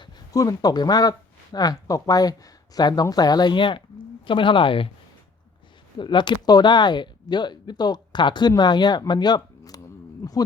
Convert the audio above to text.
หุ้นมันตกอย่างมากก็อ่ะตกไปแสนสองแสนอะไรเงี้ยก็ไม่เท่าไหร่ แล้วคริปโตได้เยอะคริปโตขาขึ้นมาเงี้ยมันก็ หุ้น